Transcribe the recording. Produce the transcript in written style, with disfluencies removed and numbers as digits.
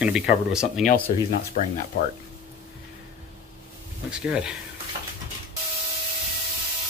Going to be covered with something else, so he's not spraying that part. Looks good.